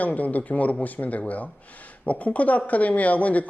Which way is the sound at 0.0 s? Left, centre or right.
Left.